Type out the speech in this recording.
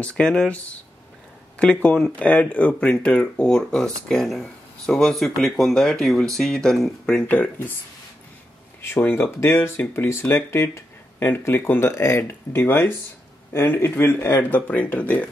Scanners, click on add a printer or a scanner. So once you click on that, you will see the printer is showing up there. Simply select it and click on the add device, and it will add the printer there.